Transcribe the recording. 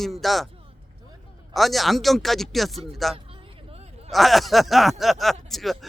입니다. 아니, 안경까지 꼈습니다. 지금.